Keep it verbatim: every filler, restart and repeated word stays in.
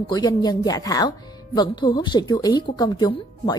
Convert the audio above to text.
Của doanh nhân Dạ Thảo vẫn thu hút sự chú ý của công chúng mỗi.